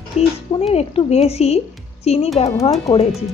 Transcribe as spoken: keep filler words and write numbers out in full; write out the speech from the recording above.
স্পুনের একটু বেশি চিনি ব্যবহার করেছি।